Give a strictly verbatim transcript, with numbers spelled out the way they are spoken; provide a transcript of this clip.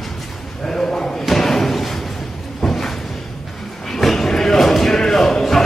Cierre el ojo, cierre el ojo.